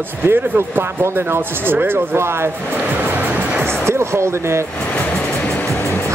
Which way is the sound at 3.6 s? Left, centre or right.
Right.